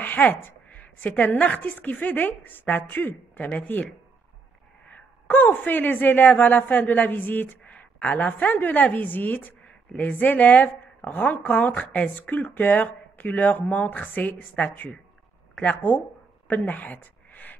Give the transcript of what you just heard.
C'est un artiste qui fait des statues, تماثيل. Qu'ont fait les élèves à la fin de la visite? À la fin de la visite, les élèves rencontrent un sculpteur qui leur montre ses statues. تلاقوا بالنحات.